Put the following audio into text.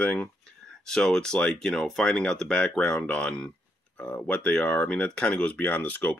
So it's like, you know, finding out the background on what they are. I mean, that kind of goes beyond the scope.